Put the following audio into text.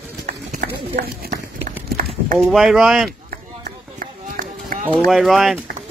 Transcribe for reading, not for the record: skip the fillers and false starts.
All the way, Ryan. All the way, Ryan.